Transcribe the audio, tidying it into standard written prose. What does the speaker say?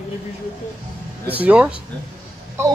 This is yours?